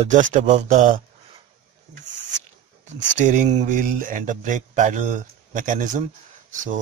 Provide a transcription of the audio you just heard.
Just above the steering wheel and the brake pedal mechanism. So